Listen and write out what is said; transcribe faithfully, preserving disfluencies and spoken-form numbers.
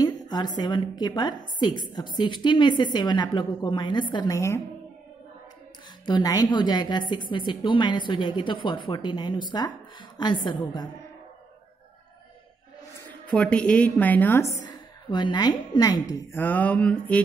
और सेवन के पर सिक्स। अब सिक्सटीन में से सेवन आप लोगों को माइनस करने हैं तो नाइन हो जाएगा, सिक्स में से टू माइनस हो जाएगी तो four, forty nine उसका आंसर होगा। Forty eight minus one nine ninety, eight.